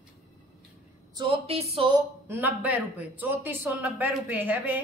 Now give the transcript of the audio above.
3490 रुपये, 3490 रुपये है वे।